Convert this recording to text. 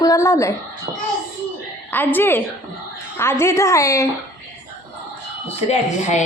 कुणाला लावलंय? आजी, आजी इथं आहे. दुसरी आजी आहे.